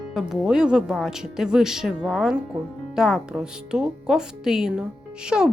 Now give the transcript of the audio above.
Собою ви бачите вишиванку та просту кофтину. Що